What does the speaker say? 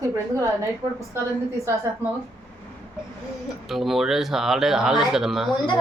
ఇప్పుడు ఎందుకు నైట్ పూట పుస్తకాలు ఎందుకు తీసి రాసేస్తున్నావు? ఇంక 3 రోజులు హాలిడేస్ కదమ్మా. ముందు.